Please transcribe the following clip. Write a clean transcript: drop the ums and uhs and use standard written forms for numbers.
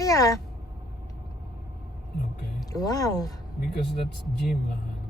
Okay. Wow. Because that's gym, mahal.